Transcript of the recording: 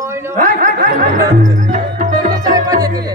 कोणती चाय पाहिजे तुले?